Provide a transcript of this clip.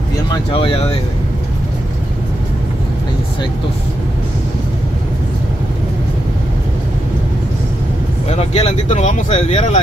Bien manchado ya de insectos. Bueno, aquí adelantito nos vamos a desviar a la